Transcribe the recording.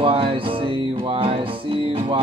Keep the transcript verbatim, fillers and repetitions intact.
Y C Y C Y.